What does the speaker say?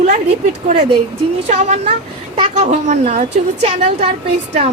Repeat করে দেই, জিনিসও আমার না, টাকাও আমার না, শুধু চ্যানেলটা আর পেজটা।